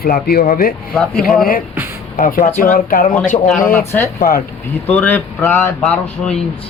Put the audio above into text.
ফ্লাপিও হবে। Fluffy এখানে fluffy হওয়ার কারণ হচ্ছে অনেক পার্ট। ভিতরে প্রায় 1200 ইঞ্চি।